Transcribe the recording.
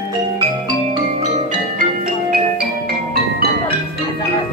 (no speech)